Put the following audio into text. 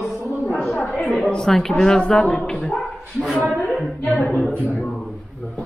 Sanki biraz daha büyük gibi. Yukarıları yatak odası.